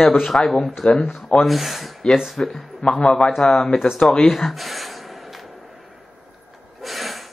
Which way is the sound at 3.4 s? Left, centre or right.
Centre.